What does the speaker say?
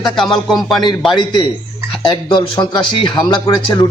কামাল কোম্পানির বাড়িতে একদল সন্ত্রাসী হামলা করেছে।